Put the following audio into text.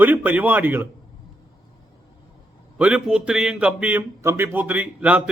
ഒരു പരിപാടികൾ, ഒരു പൂത്തിരിയും കമ്പിയും കമ്പിപ്പൂത്തിരി,